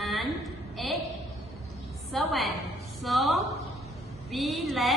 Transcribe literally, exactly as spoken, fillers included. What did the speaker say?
Nine, eight, seven. So we left.